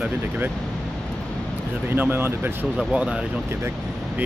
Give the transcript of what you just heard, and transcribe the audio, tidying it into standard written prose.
La ville de Québec. Vous avez énormément de belles choses à voir dans la région de Québec. Et